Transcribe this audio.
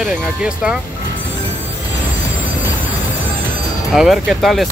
Miren, aquí está. A ver qué tal está.